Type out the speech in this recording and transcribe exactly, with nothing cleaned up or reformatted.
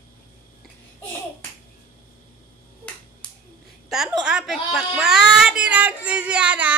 Talo apik pak. Wah, dinaksi siya na.